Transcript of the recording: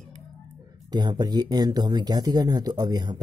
तो यहाँ पर ये n तो हमें ज्ञात ही करना है, तो अब यहाँ पर।